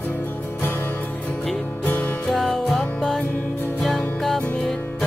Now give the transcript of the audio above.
Itu jawaban yang kami.